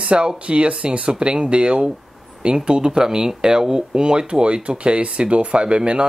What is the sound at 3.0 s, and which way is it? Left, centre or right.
Speech, right.